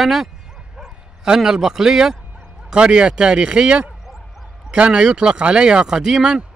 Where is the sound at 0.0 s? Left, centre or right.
Centre.